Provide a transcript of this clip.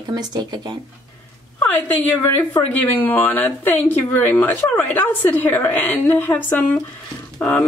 A mistake again. I think you're very forgiving, Moana. Thank you very much. All right, I'll sit here and have some.